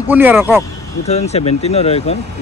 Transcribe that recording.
কোন ইয়াৰৰ কওক? 2017ৰ এইখন।